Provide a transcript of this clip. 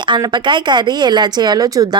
అనపకాయ curry ఎలా చేయాలో చూద్దాం.